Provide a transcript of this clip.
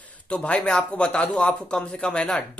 तो भाई मैं आपको बता दूं, आपको कम से कम है ना।